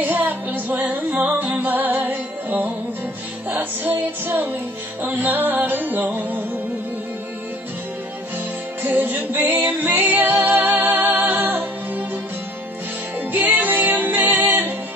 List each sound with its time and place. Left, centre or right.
0.0 s music: right
8.8 s music: right
13.3 s music: right